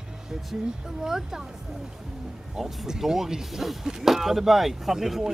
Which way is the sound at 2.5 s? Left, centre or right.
Centre.